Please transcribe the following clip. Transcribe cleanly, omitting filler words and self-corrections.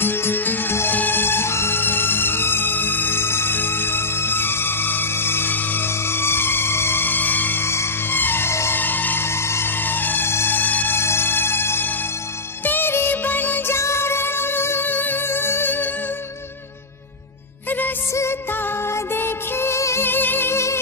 तेरी बंजारन रस्ता देखे।